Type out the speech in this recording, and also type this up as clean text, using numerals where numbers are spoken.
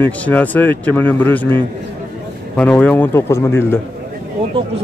Kichinasi 2 million 100 ming. Mana u ham 19 ming deyildi. 19.